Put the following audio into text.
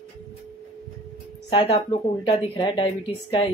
शायद आप लोग को उल्टा दिख रहा है डायबिटीज़ का।